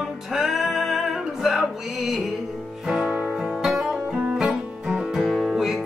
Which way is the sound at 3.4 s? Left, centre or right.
Centre.